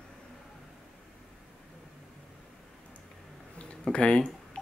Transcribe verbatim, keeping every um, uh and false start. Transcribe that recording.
Okay.